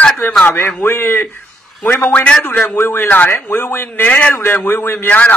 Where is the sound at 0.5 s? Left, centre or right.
Left.